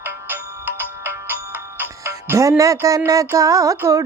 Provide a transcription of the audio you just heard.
ಧನ ಕನಕ.